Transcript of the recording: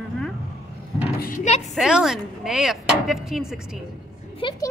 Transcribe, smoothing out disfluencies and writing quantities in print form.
Let's Fell in May of 1516.